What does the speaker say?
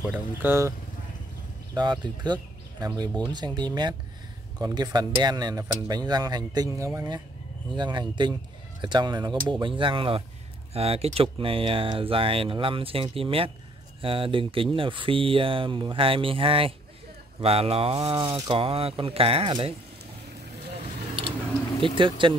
Của động cơ đo từ thước là 14 cm. Còn cái phần đen này là phần bánh răng hành tinh các bác nhé. Bánh răng hành tinh ở trong này nó có bộ bánh răng rồi. Cái trục này dài là 5 cm, đường kính là phi 22 và nó có con cá ở đấy. Kích thước chân.